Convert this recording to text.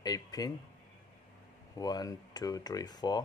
8 pin, 1, 2, 3, 4.